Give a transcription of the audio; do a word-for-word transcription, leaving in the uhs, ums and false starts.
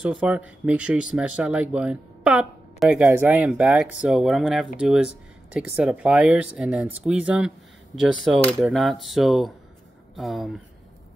So far, make sure you smash that like button. Pop! Alright guys, I am back. So what I'm gonna have to do is take a set of pliers and then squeeze them just so they're not so um,